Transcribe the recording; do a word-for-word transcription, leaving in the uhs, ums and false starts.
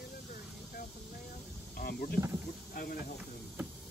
Um, we're just, we're, I'm gonna help him.